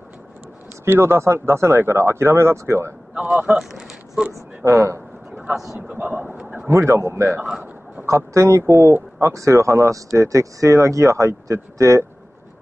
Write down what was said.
スピード出せないから諦めがつくよね。ああ、そうですね。うん。急発進とかは。無理だもんね。勝手にこう、アクセル離して適正なギア入ってって、。